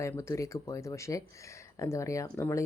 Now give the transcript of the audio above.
കോയമ്പത്തൂരേക്ക് പോയത്. പക്ഷേ എന്താ പറയുക, നമ്മൾ